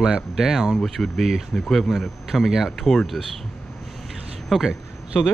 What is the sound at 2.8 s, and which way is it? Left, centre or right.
Speech, centre.